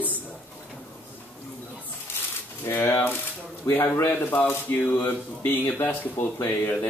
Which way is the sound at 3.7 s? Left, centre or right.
Left.